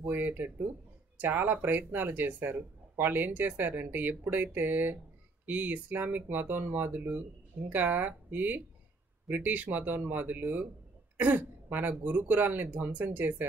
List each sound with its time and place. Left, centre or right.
0.0 s speech: right